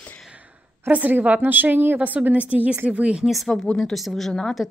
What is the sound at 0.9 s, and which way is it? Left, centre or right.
Speech, right.